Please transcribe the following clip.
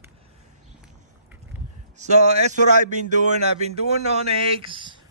So that's what I've been doing. I've been doing on eggs.